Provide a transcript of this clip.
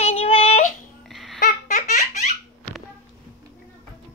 Anyway.